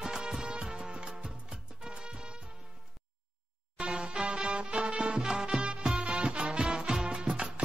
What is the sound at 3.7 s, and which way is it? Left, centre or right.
Music, right.